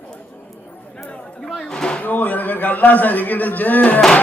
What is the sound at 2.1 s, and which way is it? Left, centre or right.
Music, left.